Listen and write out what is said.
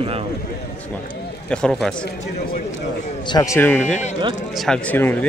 يا خروفات. شحال كتيرون البيع؟ شحال كتيرون البيع؟